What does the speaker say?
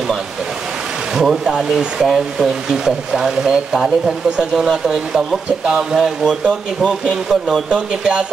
मान करें। घोटाले स्कैम तो इनकी पहचान है, काले धन को सजोना तो इनका मुख्य काम है। वोटों की भूख इनको, नोटों की प्यास।